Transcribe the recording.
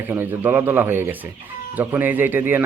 দেখেন ওই যে দলা দলা হয়ে গেছে। যখন এই যে এটা দিয়ে।